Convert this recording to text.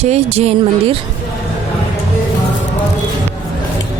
છે જૈન મંદિર.